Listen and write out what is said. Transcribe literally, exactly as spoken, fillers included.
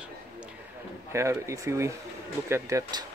Here if you look at that.